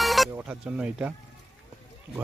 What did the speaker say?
ওঠার জন্য এটা।